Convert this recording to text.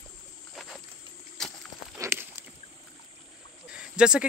जैसे कि।